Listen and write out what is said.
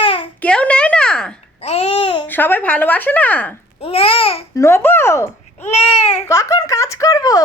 কেউ নেয় না? সবাই ভালোবাসে না? নেবো? কখন কাজ করব?